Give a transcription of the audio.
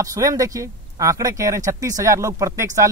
आप स्वयं देखिए, आंकड़े कह रहे हैं 36,000 लोग प्रत्येक साल।